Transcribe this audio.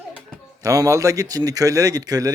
Tamam al da git şimdi köylere git köylere.